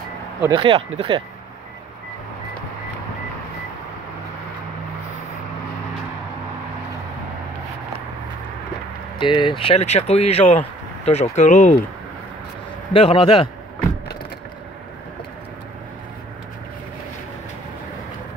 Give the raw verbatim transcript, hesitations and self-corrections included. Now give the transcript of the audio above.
Ở được kia, được kia. Thì sẽ là chiếc quy rồi, tôi rồi cơ luôn. Đây họ nói thế.